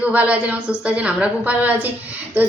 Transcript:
খুব ভালো আছেন এবং সুস্থ আছেন। আমরা খুব ভালো আছি। তো।